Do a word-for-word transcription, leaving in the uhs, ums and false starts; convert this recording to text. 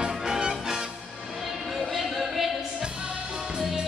Marimba rhythm starts to play.